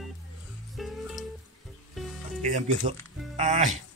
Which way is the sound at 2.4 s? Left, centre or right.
Right.